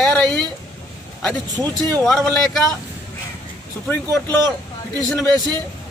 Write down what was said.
తయారయ్యి అది చూచి ఓర్వలేక సుప్రీంకోర్టులో పిటిషన్ వేసి.